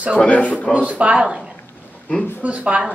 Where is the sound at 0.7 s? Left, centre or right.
Right.